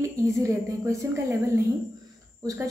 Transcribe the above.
Easy रहते हैं, question का लेवल नहीं, उसका।